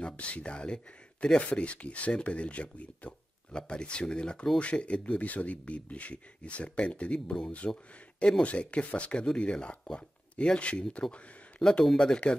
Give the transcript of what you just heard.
Absidale, tre affreschi sempre del Giaquinto, l'apparizione della croce e due episodi biblici, il serpente di bronzo e Mosè che fa scaturire l'acqua, e al centro la tomba del